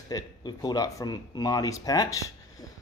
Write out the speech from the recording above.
That we've pulled up from Marty's patch.